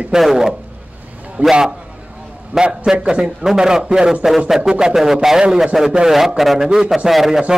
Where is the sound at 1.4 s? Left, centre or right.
Right.